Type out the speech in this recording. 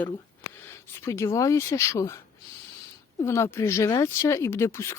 Сподіваюся, що вона приживеться і буде пускати.